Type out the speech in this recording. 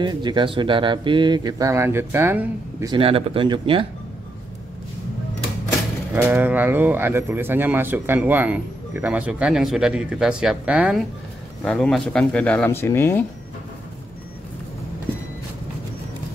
Jika sudah rapi, kita lanjutkan. Di sini ada petunjuknya. Lalu ada tulisannya masukkan uang. Kita masukkan yang sudah kita siapkan, lalu masukkan ke dalam sini.